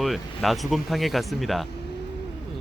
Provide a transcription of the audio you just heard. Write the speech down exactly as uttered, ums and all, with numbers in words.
나주곰탕에 갔습니다.